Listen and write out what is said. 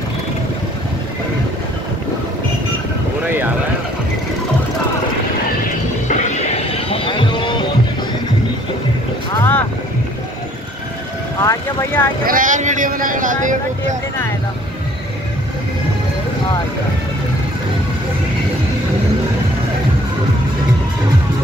पूरा ही आ रहा है। हेलो, हाँ आ गया भैया, आ गया। यार वीडियो बना के डाल दी यूट्यूब पे। टेप लेना आया था। आ गया।